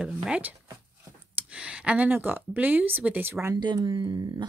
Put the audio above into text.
And red. And then I've got blues with this random